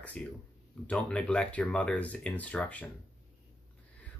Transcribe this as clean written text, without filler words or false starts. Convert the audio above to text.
You. Don't neglect your mother's instruction.